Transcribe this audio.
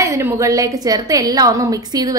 ഇതിന് മുകളിലേക്ക് ചേർത്ത് എല്ലാം ഒന്ന് മിക്സ് ചെയ്ത്.